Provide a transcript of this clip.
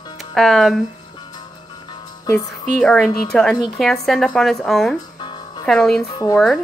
His feet are in detail, and he can't stand up on his own. Kind of leans forward.